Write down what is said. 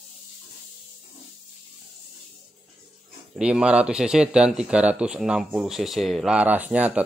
500 cc dan 360 cc. Larasnya